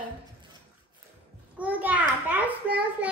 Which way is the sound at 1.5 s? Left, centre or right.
Centre.